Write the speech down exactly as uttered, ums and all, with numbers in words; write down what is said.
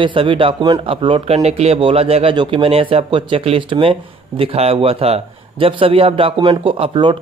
सभी document upload करने के लिए बोला जाएगा, जो कि मैंने यहाँ से आपको चेक लिस्ट में दिखाया हुआ था। जब सभी आप डॉक्यूमेंट को अपलोड।